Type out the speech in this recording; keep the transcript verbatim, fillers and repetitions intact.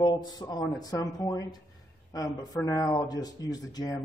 Bolts on at some point, um, but for now I'll just use the jamb.